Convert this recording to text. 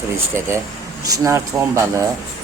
İstedi. Şunlar ton balığı.